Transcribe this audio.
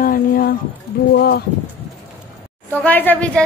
बुआ। तो गाइस अभी।